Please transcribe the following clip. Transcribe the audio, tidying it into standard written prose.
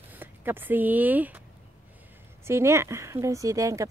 กับสีเนี้ย มันเป็นสีแดงกับ